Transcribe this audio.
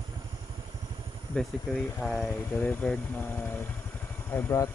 Basically, I brought